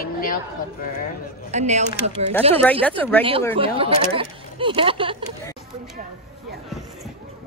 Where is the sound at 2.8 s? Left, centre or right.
Centre.